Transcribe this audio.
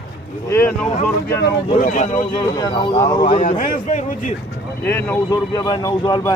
એ 900 રૂપિયા, 900 રૂપિયા, 900 રૂપિયા, 900, 900 રૂપિયા. એ 900 રૂપિયા ભાઈ, 900 હાલ ભાઈ.